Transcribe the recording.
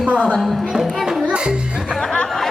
ก่อน ไม่แค่หนูหรอก